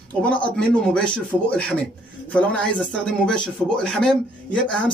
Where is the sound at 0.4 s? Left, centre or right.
Centre.